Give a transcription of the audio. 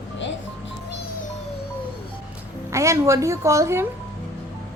Ayan, what do you call him?